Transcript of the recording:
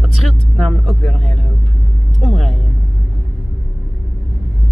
Dat scheelt namelijk ook weer een hele hoop. Het omrijden.